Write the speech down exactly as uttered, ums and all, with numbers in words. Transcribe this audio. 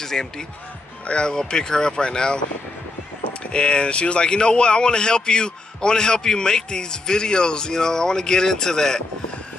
Is empty. I gotta go pick her up right now. And she was like, you know what? I wanna help you. I wanna help you make these videos. You know, I wanna get into that.